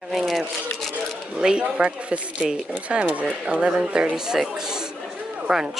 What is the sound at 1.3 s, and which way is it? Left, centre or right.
Speech, centre.